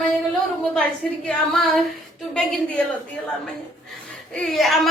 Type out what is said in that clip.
গেল রুমত আইসির কি আমার তুই বেগিন দিয়ে লো আমার। এই আমার।